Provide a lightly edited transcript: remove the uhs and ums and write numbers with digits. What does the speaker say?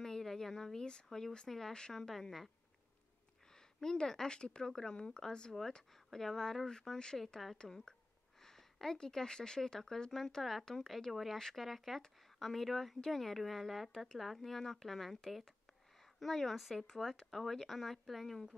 Mély legyen a víz, hogy úszni lehessen benne. Minden esti programunk az volt, hogy a városban sétáltunk. Egyik este séta közben találtunk egy óriáskereket, amiről gyönyörűen lehetett látni a naplementét. Nagyon szép volt, ahogy a naplenyugvó.